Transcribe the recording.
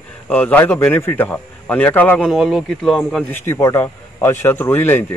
जायतो बेनिफीट आहा आनी हेका लागून हो लोक इतलो आमकां दिश्टी पडटा. आज शेत रोयलें तें.